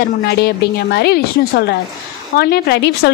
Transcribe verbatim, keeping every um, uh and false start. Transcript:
முன்னாடி அப்படிங்கிற மாதிரி விஷ்ணு சொல்கிறாரு. உடனே பிரதீப் சொல்.